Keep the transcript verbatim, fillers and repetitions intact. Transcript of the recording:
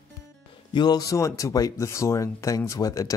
You'll also want to wipe the floor and things with a